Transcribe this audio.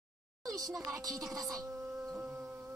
意しながら聞いてください。